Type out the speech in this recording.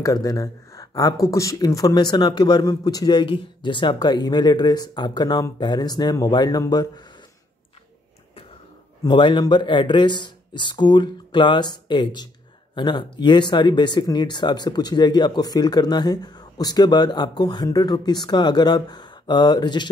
कर देना है। आपको कुछ इन्फॉर्मेशन आपके बारे में पूछी जाएगी, जैसे आपका ईमेल एड्रेस, आपका नाम, parents name, mobile number, address, school, class, age, है ना। ये सारी बेसिक नीड्स आपसे पूछी जाएगी, आपको फिल करना है। उसके बाद आपको 100 रुपीज़ का अगर आप रजिस्ट्रेशन।